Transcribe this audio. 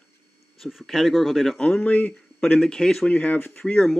So for categorical data only, but in the case when you have three or more